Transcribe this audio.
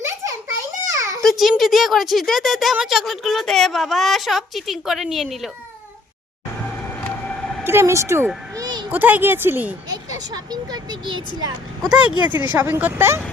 তাই না? তুই চিমটি দিয়ে করেছিস। দে দে দে, আমার চকলেটগুলো দে। বাবা সব চিটিং করে নিয়ে নিল। কিরে মিষ্টু, কোথায় গিয়েছিলি? এই তো শপিং করতে গিয়েছিলাম। কোথায় গিয়েছিলি শপিং করতে?